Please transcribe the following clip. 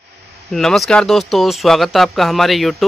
नमस्कार दोस्तों, स्वागत है आपका हमारे YouTube।